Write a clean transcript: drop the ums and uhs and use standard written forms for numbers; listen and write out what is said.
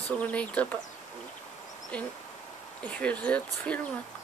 Unbedingt, aber ich werde jetzt filmen.